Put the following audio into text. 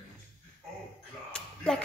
La.